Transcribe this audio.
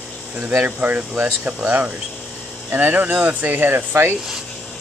For the better part of the last couple hours. And I don't know if they had a fight.